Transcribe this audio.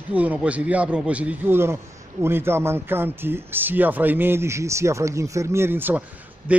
Chiudono, poi si riaprono, poi si richiudono, unità mancanti sia fra i medici sia fra gli infermieri, insomma.